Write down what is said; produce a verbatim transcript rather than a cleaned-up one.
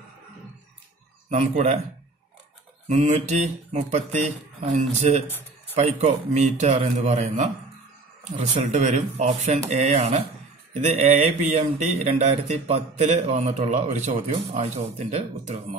നമുക്കിവിടെ മുന്നൂറ്റി മുപ്പത്തി അഞ്ച് പൈക്കോ മീറ്റർ എന്ന് പറയുന്ന റിസൾട്ട് വരും. ഓപ്ഷൻ എ ആണ്. ഇത് A I P M T രണ്ടായിരത്തി പത്തില് വന്നിട്ടുള്ള ഒരു ചോദ്യവും ആ ചോദ്യത്തിന്റെ ഉത്തരവുമാണ്.